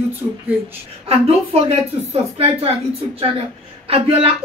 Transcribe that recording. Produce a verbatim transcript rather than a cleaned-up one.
YouTube page. And don't forget to subscribe to our YouTube channel, Abiola.